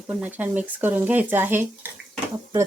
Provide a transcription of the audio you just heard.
पुन्हा छान मिक्स करून घ्यायचं आहे.